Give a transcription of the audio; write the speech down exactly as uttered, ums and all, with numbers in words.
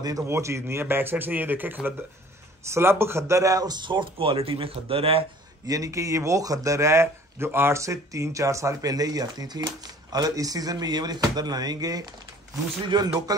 दें तो वो चीज़ नहीं है। बैक साइड से ये देखें, खद्दर स्लब खद्दर है और सॉफ्ट क्वालिटी में खद्दर है, यानी कि ये वो खद्दर है जो आठ से तीन चार साल पहले ही आती थी। अगर इस सीज़न में ये वाली खद्दर लाएंगे, दूसरी जो लोकल।